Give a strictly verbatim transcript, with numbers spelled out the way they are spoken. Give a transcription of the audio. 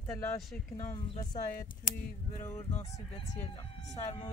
تلاشی کنم بسایت توی بروردن سی بچیلا سرما.